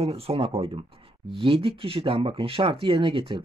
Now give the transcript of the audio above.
sona koydum. 7 kişiden bakın şartı yerine getirdim.